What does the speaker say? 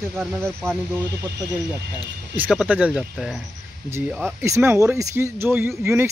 के कारण अगर पानी दोगे तो पत्ता जल जाता है इसका। इसका पत्ता जल जाता है जी। इसमें और इसकी जो यूनिक।